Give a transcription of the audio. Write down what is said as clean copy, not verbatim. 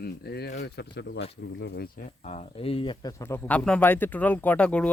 এই ছোট ছোট বাছুরগুলো রয়েছে। আর এই একটা ছোট পুকুর। আপনার বাড়িতে টোটাল কটা গরু?